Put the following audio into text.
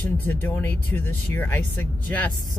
To donate to this year, I suggest.